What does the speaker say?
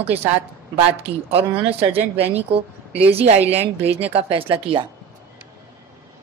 के साथ बात की और उन्होंने सर्जेंट बेनी को लेज़ी आइलैंड भेजने का फैसला किया।